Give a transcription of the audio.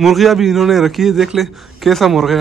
मुर्गियाँ भी इन्होंने रखी है, देख ले कैसा मुर्गा।